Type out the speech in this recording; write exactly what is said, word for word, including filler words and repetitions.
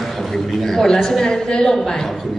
ขอบคุณพี่นา หมดแล้วใช่ไหมคะจะได้ลงไป ขอบคุณ